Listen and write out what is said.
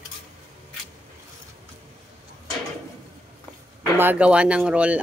Gumagawa ng roll.